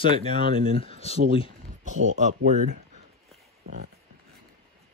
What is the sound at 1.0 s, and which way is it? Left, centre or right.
Speech, left.